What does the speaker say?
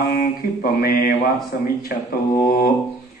Khippameva samijjhatu.